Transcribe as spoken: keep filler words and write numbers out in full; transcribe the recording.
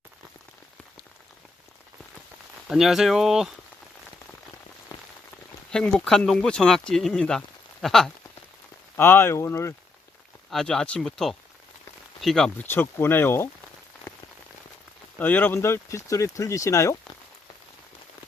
안녕하세요. 행복한 농부 정학진입니다. 아, 오늘 아주 아침부터 비가 무척 오네요. 어, 여러분들 빗소리 들리시나요?